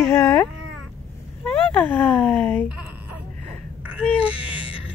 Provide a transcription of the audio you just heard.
Her. Hi.